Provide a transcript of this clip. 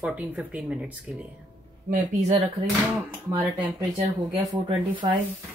14-15 minutes के लिए। मैं पिज़्ज़ा रख रही हूँ। हमारा टेम्परेचर हो गया 425।